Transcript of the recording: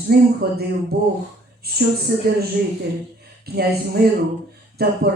З ним ходив Бог, що Вседержитель, князь миру та.